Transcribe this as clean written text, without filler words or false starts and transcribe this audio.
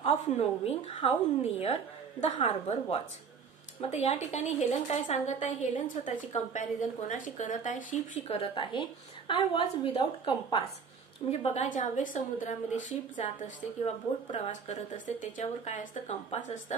Of knowing how near the harbour was. मग या ठिकाणी Helen काय सांगत आहे? हेलन स्वतःची कंपॅरिझन कोणाशी करत आहे? शिपशी करत आहे. I was without compass. म्हणजे बघा, ज्यावेळेस समुद्रामध्ये शिप जात असते किंवा बोट प्रवास करत असते, त्याच्यावर काय असतं? कंपास असतं.